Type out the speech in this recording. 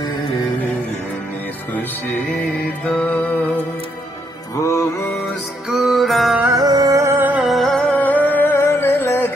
खुशी दो वो मुस्कुराने।